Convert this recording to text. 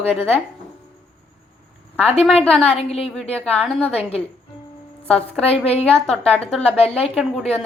പോകരുത്. ആദ്യമായിട്ടാണ് ആരെങ്കിലും ഈ വീഡിയോ കാണുന്നതെങ്കിൽ സബ്സ്ക്രൈബ് ചെയ്യുക. തൊട്ടടുത്തുള്ള ബെല്ലൈക്കൺ കൂടി ഒന്ന്.